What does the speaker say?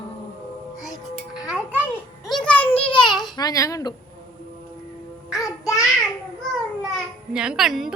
നീ കണ്ടില്ലേ? ആ, ഞാൻ കണ്ടു. അതാണ്. ഞാൻ കണ്ടു.